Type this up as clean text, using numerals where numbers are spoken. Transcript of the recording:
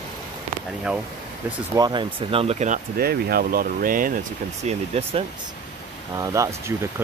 Anyhow, this is what I'm sitting down looking at today. We have a lot of rain, as you can see in the distance. That's due to